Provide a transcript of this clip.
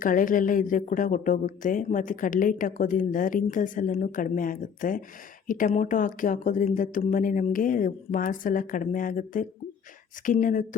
ಕಳೆಗಳೆಲ್ಲ ಇದ್ದರೆ ಕೂಡ ಹೊಟ್ಟೋಗುತ್ತೆ. ಮತ್ತು ಕಡಲೆ ಹಿಟ್ಟು ಹಾಕೋದ್ರಿಂದ ರಿಂಕಲ್ಸ್ ಎಲ್ಲನೂ ಕಡಿಮೆ ಆಗುತ್ತೆ. ಈ ಟೊಮೊಟೊ ಹಾಕೋದ್ರಿಂದ ತುಂಬಾ ನಮಗೆ ಮಾರ್ಕ್ಸ್ ಎಲ್ಲ ಕಡಿಮೆ ಆಗುತ್ತೆ, ಸ್ಕಿನ್ನನ್ನು.